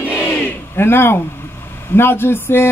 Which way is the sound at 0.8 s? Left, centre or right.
Left.